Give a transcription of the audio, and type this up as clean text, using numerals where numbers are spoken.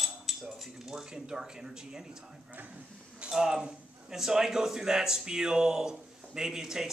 So if you can work in dark energy anytime, right? And so I go through that spiel. Maybe it takes